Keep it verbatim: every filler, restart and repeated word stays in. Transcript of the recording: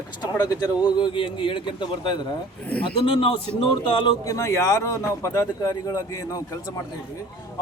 ಕಷ್ಟಪಡಕಚ್ಚಾರ, ಹೋಗಿ ಹೋಗಿ ಹೆಂಗೆ ಹೇಳ್ಕೊಂತ ಬರ್ತಾ ಇದಾರೆ. ಅದನ್ನು ನಾವು ಸಿನ್ನೂರು ತಾಲೂಕಿನ ಯಾರು ನಾವು ಪದಾಧಿಕಾರಿಗಳಾಗಿ ನಾವು ಕೆಲಸ ಮಾಡ್ತಾ ಇದ್ವಿ.